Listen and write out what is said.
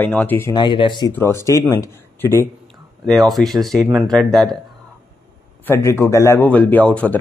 Northeast United FC through a statement today. Their official statement read that Federico Gallego will be out for the